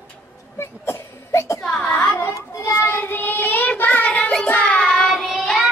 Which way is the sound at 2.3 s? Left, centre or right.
Left.